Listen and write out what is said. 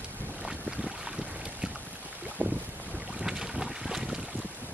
(no speech)